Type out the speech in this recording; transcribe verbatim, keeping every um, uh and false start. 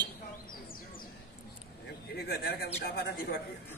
Eu queria dela que eu botar para aqui.